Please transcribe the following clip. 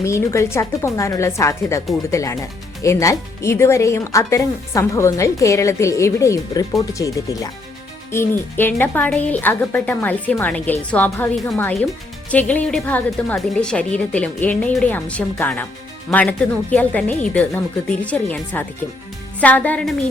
മീനുകൾ ചത്തുപൊങ്ങാനുള്ള സാധ്യത കൂടുതലാണ്. എന്നാൽ ഇതുവരെയും അത്തരം സംഭവങ്ങൾ കേരളത്തിൽ എവിടെയും റിപ്പോർട്ട് ചെയ്തിട്ടില്ല. ഇനി എണ്ണപ്പാടയിൽ അകപ്പെട്ട മത്സ്യമാണെങ്കിൽ സ്വാഭാവികമായും ചെകിളയുടെ ഭാഗത്തും അതിന്റെ ശരീരത്തിലും എണ്ണയുടെ അംശം കാണാം. മണത്ത് നോക്കിയാൽ തന്നെ ഇത് നമുക്ക് തിരിച്ചറിയാൻ സാധിക്കും. സാധാരണ.